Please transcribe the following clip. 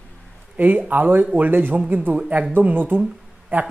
এই আলয় old age home কিন্তু একদম নতুন, এক।